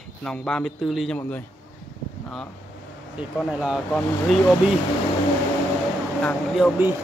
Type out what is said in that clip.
Nòng 34 ly nha mọi người. Đó. Thì con này là con Ryobi, hàng Ryobi.